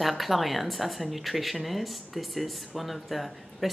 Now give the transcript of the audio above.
I have clients as a nutritionist. This is one of the